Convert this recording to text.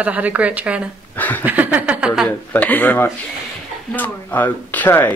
I had a great trainer. Brilliant. Thank you very much. No worries. Okay.